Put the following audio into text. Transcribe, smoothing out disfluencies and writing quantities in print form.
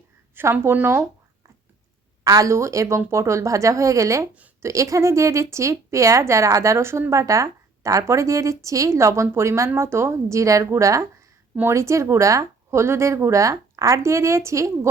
সম্পূর্ণ আলু এবং পটল ভাজা হয়ে গেলে তো এখানে দিয়ে দিচ্ছি পেঁয়াজ আর আদা রসুন বাটা। তারপরে দিয়ে দিচ্ছি লবণ পরিমাণ মতো, জিরার গুঁড়া, মরিচের গুঁড়া, হলুদের গুঁড়া, আর দিয়ে দিয়েছি।